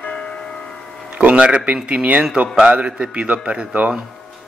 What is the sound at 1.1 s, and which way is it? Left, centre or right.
A man's voice, right.